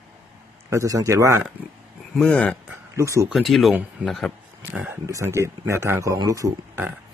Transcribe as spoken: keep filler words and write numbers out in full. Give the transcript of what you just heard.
เราจะสังเกตว่า เมื่อลูกสูบเคลื่อนที่ลงนะครับ สังเกตแนวทางของลูกสูบ